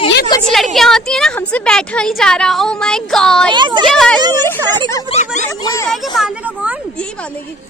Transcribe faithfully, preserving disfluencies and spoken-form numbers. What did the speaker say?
ये कुछ लड़कियां होती है ना, हमसे बैठा नहीं जा रहा। ओ my God, ये वाली साड़ी कंफर्टेबल है। बांधेगा कौन? यही बांधेगी।